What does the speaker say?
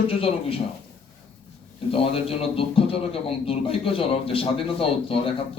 আশ্চর্যজনক বিষয়, কিন্তু আমাদের জন্য দুঃখজনক এবং দুর্ভাগ্যজনক যে স্বাধীনতা উত্তর ৭১।